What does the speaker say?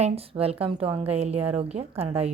Friends, welcome to ಅಂಗೈಯಲ್ಲಿ ಆರೋಗ್ಯ ಕನ್ನಡ.